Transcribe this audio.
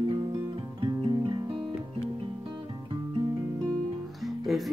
If